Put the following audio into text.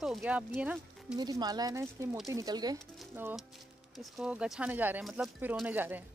तो हो गया। अब ये ना मेरी माला है ना, इसके मोती निकल गए, तो इसको गछाने जा रहे हैं, मतलब पिरोने जा रहे हैं।